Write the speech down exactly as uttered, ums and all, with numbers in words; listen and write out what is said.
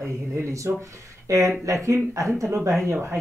Ay helhelayso, laakiin arrinta loo baahan yahay waxay.